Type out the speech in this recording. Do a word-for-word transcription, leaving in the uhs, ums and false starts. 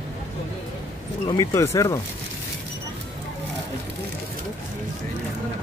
Un lomito de cerdo.